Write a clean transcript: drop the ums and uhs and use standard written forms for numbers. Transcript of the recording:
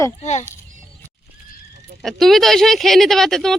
হ্যাঁ। তুমি তো ওই সময় খেয়ে নিতে পারতে, তোমার।